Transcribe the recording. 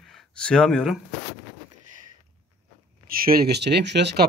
Sığamıyorum. Şöyle göstereyim. Şurası.